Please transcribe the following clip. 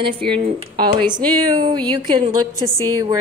And if you're always new, you can look to see where